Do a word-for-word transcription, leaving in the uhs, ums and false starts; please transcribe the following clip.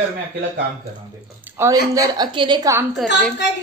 और मैं अकेला काम कर रहा हूँ, देखो। और इंदर अकेले काम कर रहे।